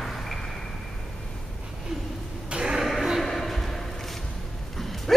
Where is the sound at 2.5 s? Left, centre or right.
Right.